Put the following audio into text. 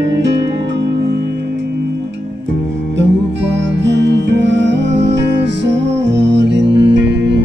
Toupa'n hon vualzawl in.